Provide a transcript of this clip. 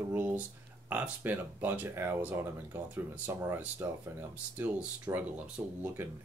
The rules. I've spent a bunch of hours on them and gone through them and summarized stuff, and I'm still struggling. I'm still looking.